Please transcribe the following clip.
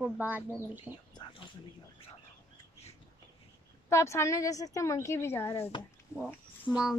बाद में मिलते हैं। तो आप सामने देख सकते हैं मंकी भी जा रहा है उधर। वो।